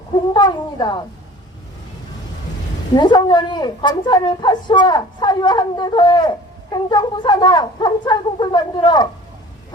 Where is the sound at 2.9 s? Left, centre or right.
Centre.